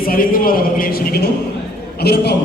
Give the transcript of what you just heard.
സലീംകുമാർ അവരെ ക്ഷണിക്കുന്നു. അതോടൊപ്പം.